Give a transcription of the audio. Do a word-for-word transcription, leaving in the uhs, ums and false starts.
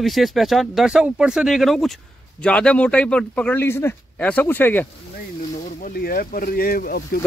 विशेष पहचान। दरअसल ऊपर से देख रहा हूँ कुछ ज्यादा मोटाई पकड़ ली इसने, ऐसा कुछ है क्या? नहीं, नॉर्मल ही है, पर ये अब।